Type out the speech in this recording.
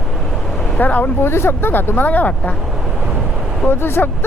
तर आपण पोहोचू शकतो का? तुम्हाला काय वाटतं, पोहोचू शकतो?